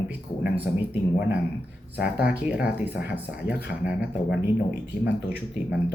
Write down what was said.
Bhikkhūnaṃ samitiṃ vanaṃ. Sātāgirā tisahassā, yakkhā nānattavaṇṇino, iddhimanto jutimanto,